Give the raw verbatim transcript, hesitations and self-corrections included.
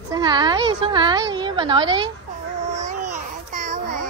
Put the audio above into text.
Xuân Hải, Xuân Hải, với bà nội đi.